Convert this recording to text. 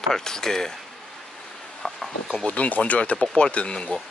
팔 두 개. 그거 뭐 눈 건조할 때 뻑뻑할 때 넣는 거.